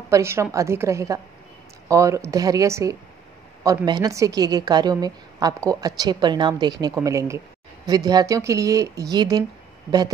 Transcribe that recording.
परिश्रम अधिक रहेगा और धैर्य से और मेहनत से किए गए कार्यों में आपको अच्छे परिणाम देखने को मिलेंगे। विद्यार्थियों के लिए ये दिन बेहतर।